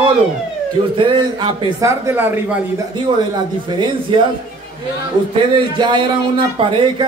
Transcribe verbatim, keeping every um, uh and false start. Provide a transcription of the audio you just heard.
Todo, que ustedes, a pesar de la rivalidad, digo, de las diferencias, ustedes ya eran una pareja.